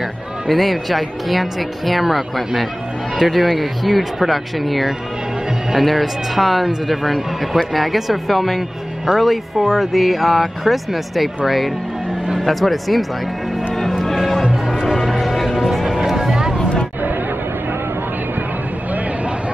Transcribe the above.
I mean, they have gigantic camera equipment. They're doing a huge production here, and there's tons of different equipment. I guess they're filming early for the Christmas Day parade. That's what it seems like.